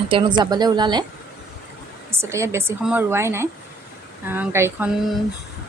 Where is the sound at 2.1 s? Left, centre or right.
Centre.